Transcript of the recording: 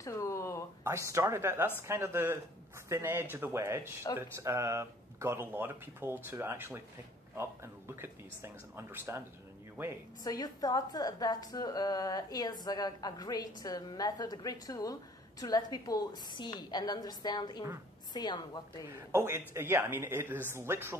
To... I started at, that's kind of the thin edge of the wedge that got a lot of people to actually pick up and look at these things and understand it in a new way. So you thought that is a great method, a great tool to let people see and understand in seeing what they... Oh, yeah, I mean, it is literally.